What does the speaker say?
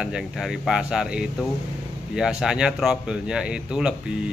Yang dari pasar itu biasanya trouble-nya itu lebih.